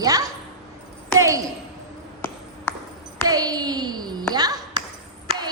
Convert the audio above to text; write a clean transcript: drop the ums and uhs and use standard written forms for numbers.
തെയ് തെയ്യ.